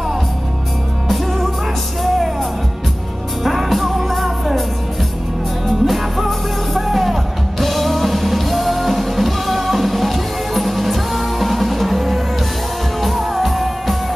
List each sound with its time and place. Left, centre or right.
1.0 s music: centre
3.4 s music: centre
5.7 s music: centre